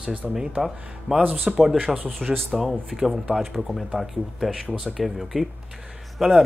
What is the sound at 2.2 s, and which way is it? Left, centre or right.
Speech, centre.